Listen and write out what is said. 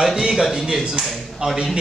来，第一个顶点是谁？哦，0。